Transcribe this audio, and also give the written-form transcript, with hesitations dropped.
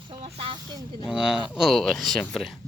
Sumasakin din. Mga, oo, oh, syempre.